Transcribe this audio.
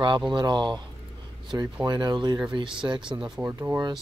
Problem at all. 3.0 liter V6 in the Ford Taurus.